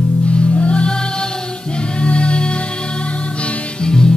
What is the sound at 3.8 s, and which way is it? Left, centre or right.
Music, left.